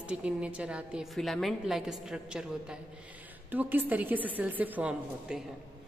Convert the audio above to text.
In nature आती है, filament like structure होता है, तो वो किस तरीके से सेल से फॉर्म होते हैं।